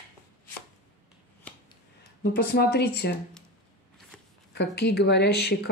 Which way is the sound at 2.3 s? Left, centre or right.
Left.